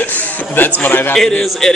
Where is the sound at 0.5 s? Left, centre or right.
Left.